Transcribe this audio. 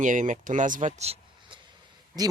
Nie wiem, jak to nazwać.